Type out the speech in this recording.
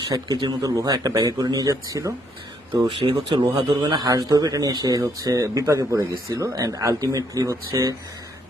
60 কেজির মতো লোহা একটা ব্যাগে করে নিয়ে যাচ্ছিল। তো সে হচ্ছে লোহা ধরবে না হাঁস ধরবে, এটা নিয়ে সে হচ্ছে বিপাকে পড়ে গেছিল। অ্যান্ড আলটিমেটলি হচ্ছে